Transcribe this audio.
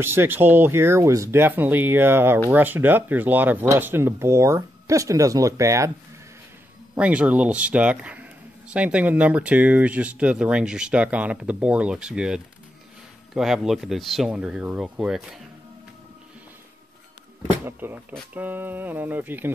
6 hole here was definitely rusted up. There's a lot of rust in the bore. Piston doesn't look bad. Rings are a little stuck. Same thing with number 2, it's just the rings are stuck on it, but the bore looks good. Go have a look at the cylinder here real quick. I don't know if you can